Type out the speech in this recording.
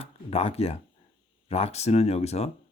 Rock이야. Rocks는 여기서.